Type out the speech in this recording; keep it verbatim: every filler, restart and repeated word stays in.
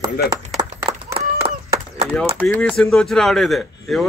PV Sindhu వచ్చినా ఆడేదే. ఎవరు.